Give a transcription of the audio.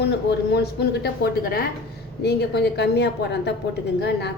ஒரு 3 ஸ்பூன் கிட்ட போட்டுக்கிறேன். நீங்கள் கொஞ்சம் கம்மியாக போடுறதா போட்டுக்கோங்க. நான்.